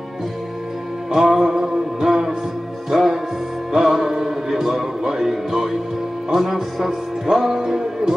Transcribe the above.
А нас состарила войной, а нас состарила.